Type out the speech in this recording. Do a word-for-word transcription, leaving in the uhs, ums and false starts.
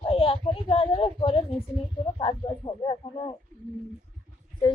ওই এখনই যাওয়া যাবে, পরে মেশিনের কোনো কাজ বাজ হবে এখনও। সেই।